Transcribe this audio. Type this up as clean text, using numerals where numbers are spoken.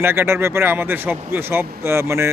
কেনাকাটার ব্যাপারে আমাদের সব সব মানে।